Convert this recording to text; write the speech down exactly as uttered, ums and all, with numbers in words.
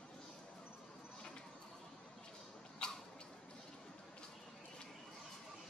(no speech)